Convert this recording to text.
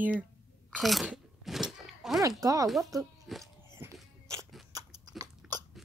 Here, take it. Oh my god, what the?